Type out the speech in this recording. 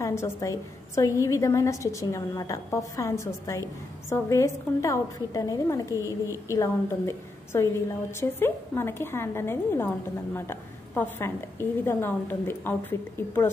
Hands వస్తాయి. So ఈ విధమైన స్టిచ్చింగ్ అనమాట, పఫ్ హ్యాండ్స్ వస్తాయి. సో వేసుకుంటే అవుట్ఫిట్ అనేది మనకి ఇది ఇలా ఉంటుంది. సో ఇది ఇలా వచ్చేసి మనకి హ్యాండ్ అనేది ఇలా ఉంటుంది అనమాట, పఫ్ హ్యాండ్ ఈ విధంగా ఉంటుంది అవుట్ఫిట్ ఇప్పుడు.